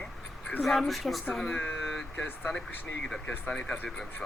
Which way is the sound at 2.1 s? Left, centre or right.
Left.